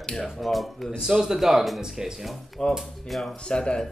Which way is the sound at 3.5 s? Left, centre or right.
Left.